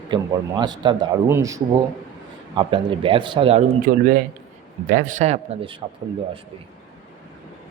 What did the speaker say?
September মাসটা দারুণ শুভ, আপনাদের ব্যবসা দারুণ চলবে, ব্যবসায় আপনাদের সাফল্য আসবে।